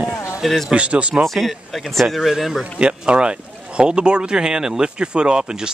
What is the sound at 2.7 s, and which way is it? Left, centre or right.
Speech, centre.